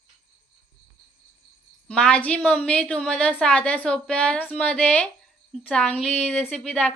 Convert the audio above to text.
माझी मम्मी तुम्हाला साध्या सोप्या मध्ये चांगली रेसिपी दाखव.